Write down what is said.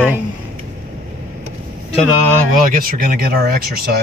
Ta-da! Well, I guess we're going to get our exercise.